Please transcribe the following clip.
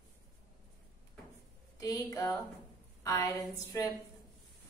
Take a iron strip.